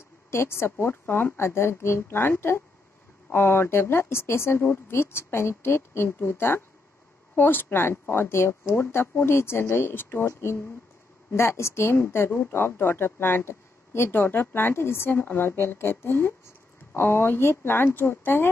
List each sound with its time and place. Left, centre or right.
0.3 s speech: left